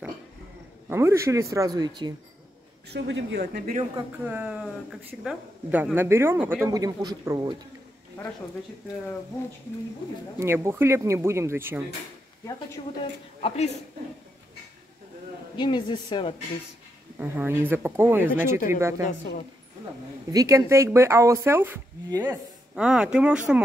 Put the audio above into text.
А мы решили сразу идти. Что будем делать? Наберем, как всегда? Да, ну, наберем, а потом будем кушать, пробовать. Хорошо, значит, булочки мы не будем, да? Не, хлеб не будем, зачем? Я хочу вот этот. А, please, give me this salad, please. Ага, они запакованы, значит, вот ребята. Да, салат. We can take by ourselves? Yes. А, ты можешь сама.